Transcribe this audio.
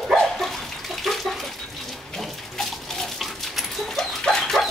(no speech)